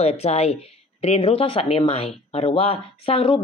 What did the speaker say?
ปิดใจ เรียนรู้ทักษะใหม่ๆ หรือว่าสร้างรูป